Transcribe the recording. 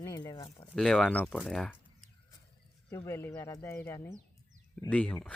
નહીં લેવા પડે. લેવા ન પડે, હા. જુબેલી વાળા દાયરા નહીં. દી હું.